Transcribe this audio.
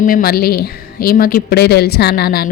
మళ్ళీ ఈమెకి ఇప్పుడే తెలుసా అని.